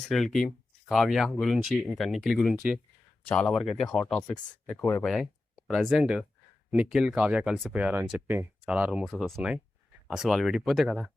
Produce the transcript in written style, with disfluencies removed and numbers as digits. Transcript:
సీరియల్కి కావ్య గురించి ఇంకా నిఖిల్ గురించి చాలా వరకు అయితే హాట్ టాపిక్స్ ఎక్కువైపోయాయి. ప్రజెంట్ నిఖిల్ కావ్య కలిసిపోయారు అని చెప్పి చాలా రూమర్స్ వస్తున్నాయి. అసలు వాళ్ళు విడిపోతే కదా.